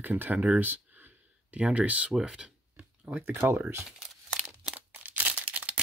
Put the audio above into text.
Contenders, DeAndre Swift. I like the colors.